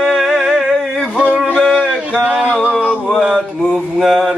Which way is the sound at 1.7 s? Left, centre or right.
Centre.